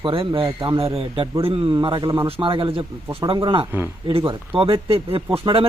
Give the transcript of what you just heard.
করে আপনার dead body মারা গেলে, মানুষ মারা গেলে যে পোস্টমর্টম করে না, এটি করে। তবে পোস্টমর্টমের।